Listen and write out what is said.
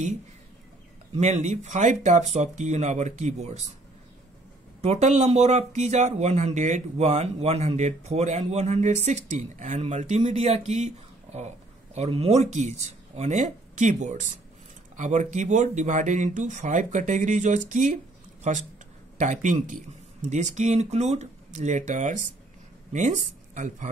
Mainly five types of key in our keyboards. Total number of keys are 101, 104 and 116, and multimedia key or more keys on a keyboards. Our keyboard divided into five categories of key. First, typing key. This key include letters, means alphabet.